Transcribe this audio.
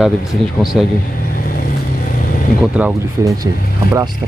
Ver se a gente consegue encontrar algo diferente aí. Abraço, até.